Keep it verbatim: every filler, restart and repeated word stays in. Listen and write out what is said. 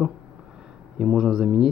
И можно заменить.